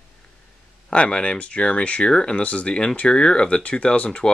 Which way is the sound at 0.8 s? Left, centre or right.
Centre.